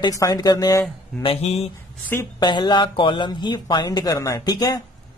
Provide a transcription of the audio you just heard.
Matrix find करने हैं? नहीं, सिर्फ पहला कॉलम ही फाइंड करना है, ठीक है।